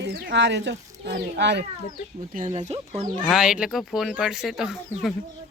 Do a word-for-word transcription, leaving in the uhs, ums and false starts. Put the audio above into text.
આ રહ્યો જો, આ રહ્યો, આ રહ્યો. ધ્યાન રાખજો ફોન. હા, એટલે કહું ફોન પડશે તો.